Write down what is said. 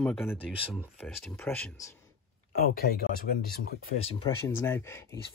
We're going to do some first impressions. Okay guys, we're going to do some quick first impressions now. He's